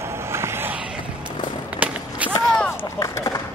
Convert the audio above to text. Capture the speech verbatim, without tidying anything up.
No!